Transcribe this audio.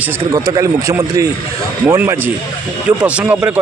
ବିଶେଷ କରି ଗତକାଲି ମୁଖ୍ୟମନ୍ତ୍ରୀ ମୋହନ ମାଝୀ ଯେଉଁ ପ୍ରସଙ୍ଗ ଉପରେ।